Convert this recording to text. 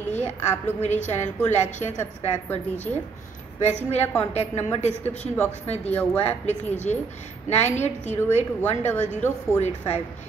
लिए आप लोग मेरे चैनल को like share subscribe कर दीजिए। वैसे मेरा contact number description box में दिया हुआ है, आप लिख लीजिए 9808100485।